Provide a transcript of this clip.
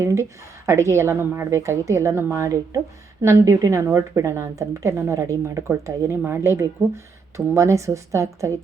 ತಿಂಡಿ ಅಡುಗೆ ಎಲ್ಲನೂ ಮಾಡಬೇಕಾಗಿತ್ತು. ಎಲ್ಲನೂ ಮಾಡಿಟ್ಟು ನನ್ನ ಡ್ಯೂಟಿ ನಾನು ಹೊರಟ್ಬಿಡೋಣ ಅಂತಂದ್ಬಿಟ್ಟು ಎಲ್ಲನೂ ರೆಡಿ ಮಾಡ್ಕೊಳ್ತಾ ಇದ್ದೀನಿ. ಮಾಡಲೇಬೇಕು, ತುಂಬಾ ಸುಸ್ತಾಗ್ತಾಯಿತ್ತು.